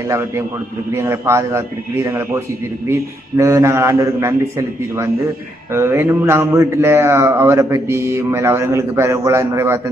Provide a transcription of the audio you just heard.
எல்லாவற்றையும் கொடுத்திருக்கிறீர், எங்களை பாதுகாத்திருக்கிறீர், எங்களை போஷித்திருக்கிறீர். நாங்கள் ஆண்டவருக்கு நன்றி செலுத்திட்டு வந்து இன்னும் நாங்கள் வீட்டில் அவரை பற்றி மேலே அவர் எங்களுக்கு இவ்வளோ நிறைவாக.